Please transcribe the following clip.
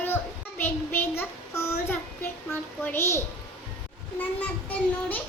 ಬೇಗ ಬೇಗ ಸಬ್ಸ್ಕ್ರೈಬ್ ಮಾಡ್ಕೊಡಿ. ನನ್ನ ಅತ್ತೆ ನೋಡಿ.